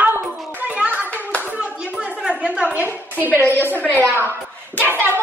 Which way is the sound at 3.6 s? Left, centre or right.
Right.